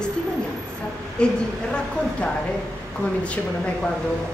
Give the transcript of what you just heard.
Testimonianza e di raccontare, come mi dicevano a me quando